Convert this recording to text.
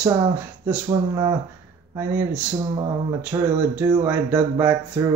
This one, I needed some material to do. I dug back through.